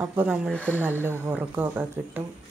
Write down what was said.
അപ്പോൾ നമ്മൾക്ക് നല്ല ഉറക്കമൊക്കെ കിട്ടും.